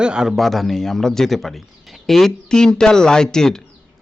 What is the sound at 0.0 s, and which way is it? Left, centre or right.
Speech, centre.